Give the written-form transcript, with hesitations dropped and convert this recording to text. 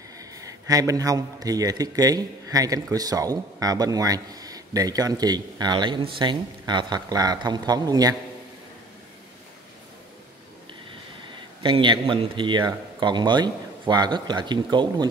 Hai bên hông thì thiết kế hai cánh cửa sổ bên ngoài để cho anh chị lấy ánh sáng thật là thông thoáng luôn nha. Căn nhà của mình thì còn mới và rất là kiên cố luôn.